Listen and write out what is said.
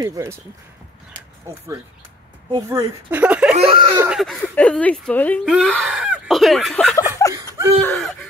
Version. Oh frick. Oh frick. Is it exploding? Okay.